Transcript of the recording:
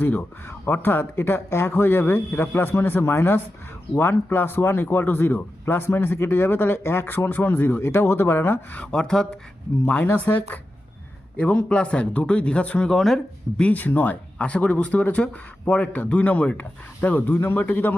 0, অর্থাৎ এটা এক হয়ে যাবে, এটা প্লাস মাইনাসে minus, one plus one equal to zero, plus মাইনাসে কেটে যাবে, তাহলে এক সমান সমান জিরো, এটাও হতে পারে না। অর্থাৎ -1 এবং +1 দুটোই দ্বিঘাত সমীকরণের বীজ নয়। আশা করি বুঝতে পেরেছো। পরেরটা 2 নম্বরেরটা দেখো, 2 নম্বরটা যদি আমরা